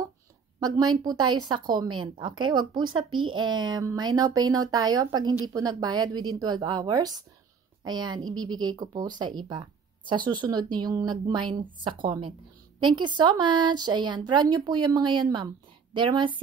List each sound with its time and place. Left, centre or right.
0.6 s speech: centre